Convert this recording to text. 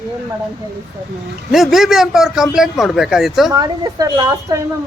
ಏನ್ ಮಾಡೋಣ ಹೇಳಿ ಸರ್ ನಾವು? ನೀವು BBMP ಅವ್ರು ಕಂಪ್ಲೇಂಟ್ ಮಾಡಬೇಕಾಗಿತ್ತು. ಮಾಡಿದೆ sir, last time.